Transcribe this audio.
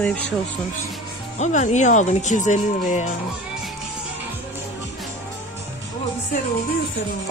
Bir şey olsun. Ama ben iyi aldım 250 liraya yani. Ama bir sene oluyor sen.